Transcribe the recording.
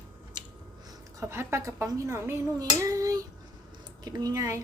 ข้าวผัดปลากระป๋องพี่น้องเมนูง่ายๆกินง่ายๆ